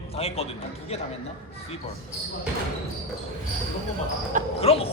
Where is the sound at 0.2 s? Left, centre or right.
Left.